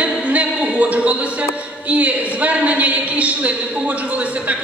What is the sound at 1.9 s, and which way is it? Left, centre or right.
A man's voice, right.